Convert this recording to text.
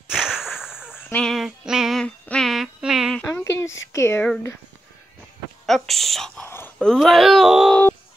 Meh, meh, meh, meh. I'm getting scared. X. Well.